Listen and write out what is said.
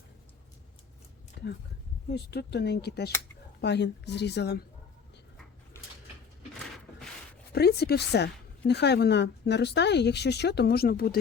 Так, ось тут тоненький теж пагін зрізала. В принципі, все. Нехай вона наростає, якщо що, то можна буде.